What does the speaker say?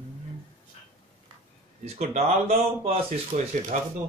इसको डाल दो, बस इसको ऐसे ढक दो।